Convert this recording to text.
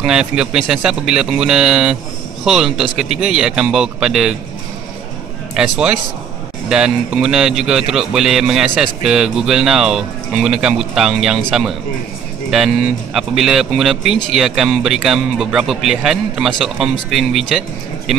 Dengan fingerprint sensor, apabila pengguna hold untuk seketika, ia akan bawa kepada S-Voice dan pengguna juga turut boleh mengakses ke Google Now menggunakan butang yang sama. Dan apabila pengguna pinch, ia akan memberikan beberapa pilihan termasuk home screen widget di